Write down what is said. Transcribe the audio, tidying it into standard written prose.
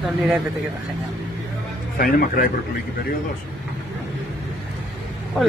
Ονειρεύεται για τα Χανιά. Θα είναι μακρά η προεκλογική περίοδος; Όλα.